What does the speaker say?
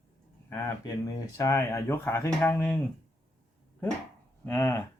เปลี่ยนมือใช่ยกขาขึ้นข้างหนึ่ง ฮึบ